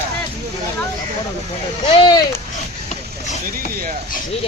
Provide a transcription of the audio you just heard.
தெரியலையே.